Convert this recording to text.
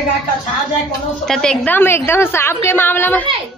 त एकदम, एकदम साफ के मामला में।